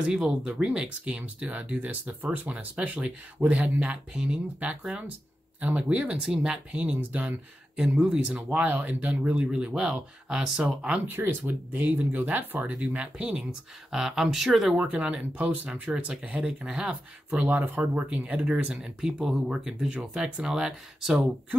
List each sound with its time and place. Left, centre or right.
0.2 s speech: centre; by 4.0 s right
4.1 s speech: centre
4.6 s speech: right
6.2 s speech: centre
7.7 s speech: centre
8.4 s speech: right; by 10.7 s centre
11.1 s speech: right
13.2 s speech: centre
14.8 s speech: right
15.9 s speech: centre
17.4 s speech: right
18.7 s speech: centre